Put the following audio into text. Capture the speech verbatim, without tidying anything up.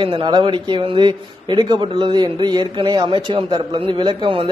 இந்த நடவடிக்கை வந்து எடுக்கப்பட்டுள்ளது என்று ஏற்கனவே அமைச்சகம் தரப்பிலிருந்து விளக்கம் வந்து.